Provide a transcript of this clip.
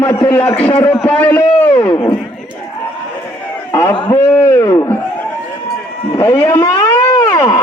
1,00,000 రూపాయలు. అబ్బో భయమా?